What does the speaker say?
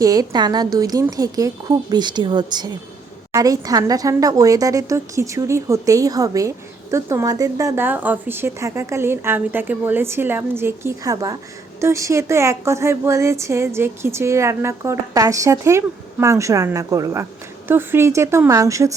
টানা 2 দিন থেকে খুব বৃষ্টি হচ্ছে, আর এই ঠান্ডা ঠান্ডা ওয়েদারে তো খিচুড়ি হতেই হবে। তো তোমাদের দাদা অফিসে থাকাকালীন আমি তাকে বলেছিলাম যে কি খাবা, তো সে তো এক কথায় বলেছে যে খিচুড়ি রান্না কর, তার সাথে মাংস রান্না করবা। তো ফ্রিজে তো মাংস।